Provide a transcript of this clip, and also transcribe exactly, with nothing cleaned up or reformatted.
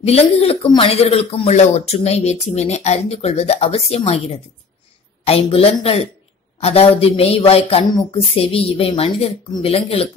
விலங்குகளுக்கும் மனிதர்களுக்கும் உள்ள ஒற்றுமை வேற்றுமையினை அறிந்து கொள்வது அவசியமாகிறது. ஐம்புலன்கள், அதாவது மெய், வாய், கண், மூக்கு, செவி இவை மனிதருக்கும் விலங்குகளுக்கும்.